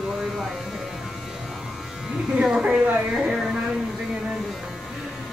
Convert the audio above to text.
Worried about your hair. You're worried about your hair, not even paying attention.